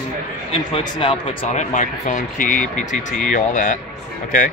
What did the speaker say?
Inputs and outputs on it, microphone, key, PTT, all that. Okay.